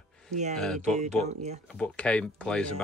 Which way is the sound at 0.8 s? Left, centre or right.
Centre.